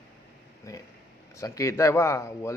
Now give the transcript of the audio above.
นี่สังเกตได้ว่าหัว